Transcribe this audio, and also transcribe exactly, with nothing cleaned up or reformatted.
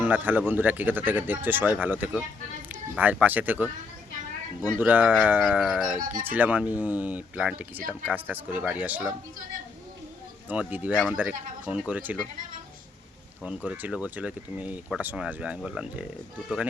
Jagannath. Hello বন্ধুরা, কে কোথা থেকে দেখছো সবাই ভালো থেকো, ভাইয়ের পাশে থেকো। বন্ধুরা, গিয়েছিলাম আমি প্লান্টে গেছিলাম, কাজ টাজ করে বাড়ি আসলাম। তোমার দিদিভাই আমাদের ফোন করেছিল, ফোন করেছিল বলছিল কি তুমি কটার সময় আসবে? আমি বললাম যে দুটোখানি।